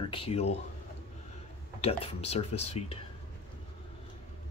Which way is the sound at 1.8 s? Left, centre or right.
Centre.